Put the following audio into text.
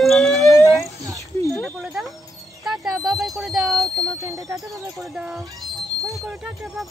বলে দাও টাটা বাবাই করে দাও, তোমার ফ্রেন্ডের টাটা বাবাই করে দাও, করো করো টাটা।